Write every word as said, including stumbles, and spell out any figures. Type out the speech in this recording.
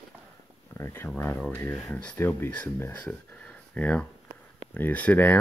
I come right over here and still be submissive. You know, you sit down.